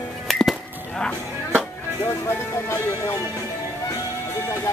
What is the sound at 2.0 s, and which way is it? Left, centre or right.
Music, left.